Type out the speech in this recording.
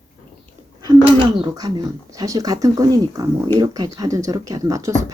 한 방향으로 가면 사실 같은 끈이니까 뭐 이렇게 하든 저렇게 하든 맞춰서.